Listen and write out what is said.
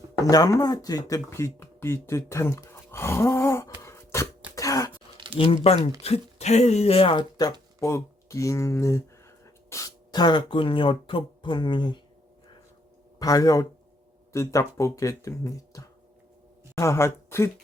나머지도 비슷비슷한 탑타 인반 스텔라 떡볶이는 기타군요. 소품이 바로 뜯어보게 됩니다. 아,